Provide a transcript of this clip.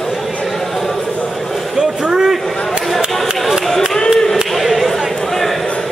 Go, Tariq!